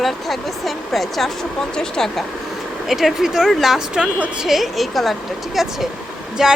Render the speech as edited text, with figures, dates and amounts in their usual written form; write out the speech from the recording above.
Colour থাকবে, same price 450 টাকা। এটার ভিতর লাস্ট অন হচ্ছে এই কালারটা, ঠিক আছে? যার।